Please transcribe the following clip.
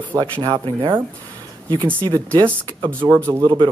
Flexion happening there. You can see the disc absorbs a little bit of